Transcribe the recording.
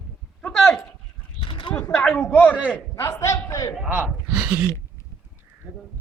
Tutaj! Tutaj u góry! Następny! A.